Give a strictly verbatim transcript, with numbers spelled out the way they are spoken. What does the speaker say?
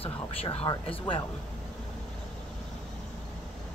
Helps your heart as well.